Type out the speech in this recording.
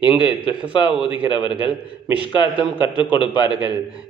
இங்கு துஹ்ஃபா ஓதுகிறவர்கள் மிஷ்காத்தும் கற்றுக் கொடுப்பார்கள்.